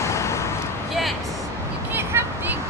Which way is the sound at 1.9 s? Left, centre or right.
Right.